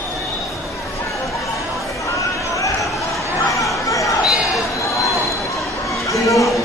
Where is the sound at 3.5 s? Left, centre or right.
Left.